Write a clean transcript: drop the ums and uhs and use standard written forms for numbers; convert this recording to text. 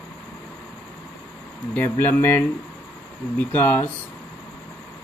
Development Vikas.